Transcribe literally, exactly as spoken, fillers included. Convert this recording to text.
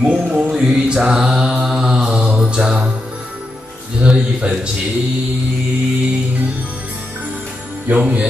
暮暮与朝朝，这一份情，永远。